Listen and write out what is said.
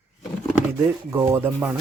ഇത് ഗോതമ്പാണ്.